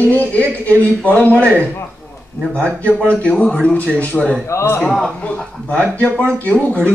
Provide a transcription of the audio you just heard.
એક એવી પળ મળે ને ભાગ્ય પણ કેવું ઘડ્યું છે ઈશ્વરે, ભાગ્ય પણ કેવું ઘડ્યું.